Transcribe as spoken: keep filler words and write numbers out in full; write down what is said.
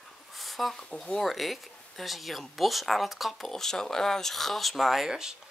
Fuck hoor ik? Er is hier een bos aan het kappen of zo. En daar is grasmaaiers.